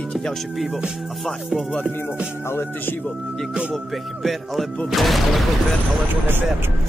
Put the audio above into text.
Ďalšie pivo a fakt pohľad mimo, ale ten život je kolobeh, ber alebo ver, alebo ver, alebo never.